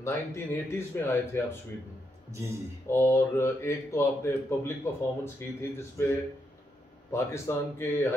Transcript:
1980s में आए थे आप स्वीडन। जी। और एक तो आपने पब्लिक परफॉर्मेंस की थी जिसपे पाकिस्तान के।